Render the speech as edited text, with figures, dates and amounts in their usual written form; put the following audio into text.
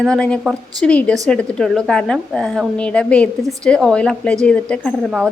എന്ന് പറഞ്ഞു കഴിഞ്ഞാൽ കുറച്ച് വീഡിയോസ് എടുത്തിട്ടുള്ളൂ. കാരണം ഉണ്ണിയുടെ മേത്ത് just oil apply ചെയ്തിട്ട് കടലമാവ്.